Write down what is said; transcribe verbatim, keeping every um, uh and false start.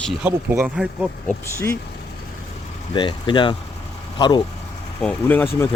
하부 보강할 것 없이 네, 그냥 바로 어, 운행하시면.